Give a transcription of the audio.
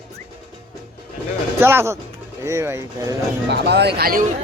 चला असं. ए भाई. बाबा खाली.